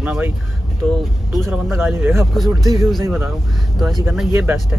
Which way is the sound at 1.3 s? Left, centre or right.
Centre.